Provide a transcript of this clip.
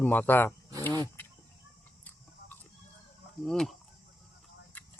মাথা।